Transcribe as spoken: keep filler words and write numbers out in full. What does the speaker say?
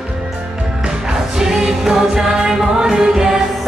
아직도 잘 모르겠어.